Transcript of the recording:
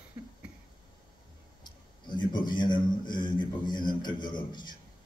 To nie powinienem tego robić.